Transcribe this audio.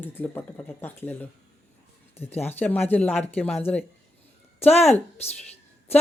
घेतलं पटापटा टाकलेलं. ते असे माझे लाडके मांजरे. चल. चल.